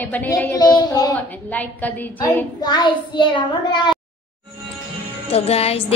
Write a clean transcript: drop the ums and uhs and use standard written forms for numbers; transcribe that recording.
बने रहिए दोस्तों, लाइक कर दीजिए। गाइस ये रामा। तो गाइस।